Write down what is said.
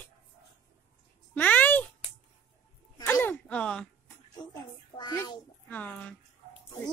May! Ano? Oh. Subscribe. Oh.